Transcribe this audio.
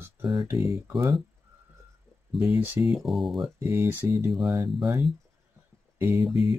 30 equal BC over AC divided by AB.